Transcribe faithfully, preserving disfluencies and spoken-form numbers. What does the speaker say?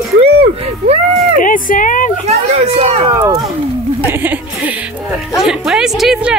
Woo! Go Sam! Go Sam! Where's Toothless?